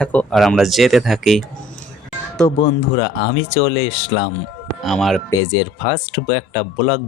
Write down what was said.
থাকো আর আমরা যেতে থাকি। তো বন্ধুরা, আমি চলে এসলাম আমার পেজের ফার্স্ট একটা ব্লগ।